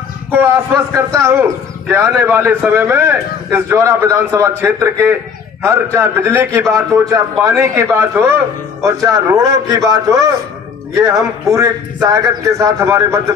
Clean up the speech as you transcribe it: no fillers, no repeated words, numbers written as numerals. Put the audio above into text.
को आश्वस्त करता हूं कि आने वाले समय में इस जौरा विधानसभा क्षेत्र के हर, चाहे बिजली की बात हो, चाहे पानी की बात हो और चाहे रोडों की बात हो, ये हम पूरी ताकत के साथ हमारे मध्य।